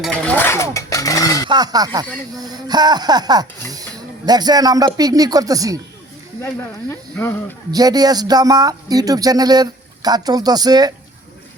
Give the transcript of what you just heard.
দেখছেন আমরা পিকনিক করতেছি। জেডিএস ড্রামা ইউটিউব চ্যানেলের কাজ চলতেছে।